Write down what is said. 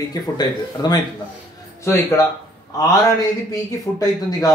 పీకి ఫుట్ అవుతుంది. అర్థమవుతుందా? సో ఇక్కడ ఆర్ అనేది పీకి ఫుట్ అవుతుంది.